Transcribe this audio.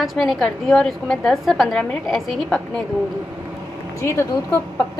आंच मैंने कर दी और इसको मैं 10 से 15 मिनट ऐसे ही पकने दूंगी। जी तो दूध को पकते